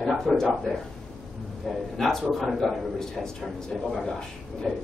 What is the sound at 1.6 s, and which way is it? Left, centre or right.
A man's voice, centre.